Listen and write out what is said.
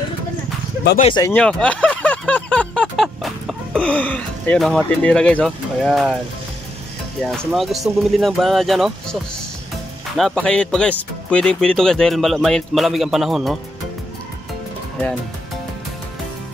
Bye-bye sa inyo. Ayun oh, mga tindera guys oh. Ayan. Ayan, sa mga gustong bumili ng banana dyan oh. So, napakainit pa guys. Pwede pwede to guys dahil malamig ang panahon, no. Ayan.